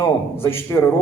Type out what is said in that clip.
За 4 роки.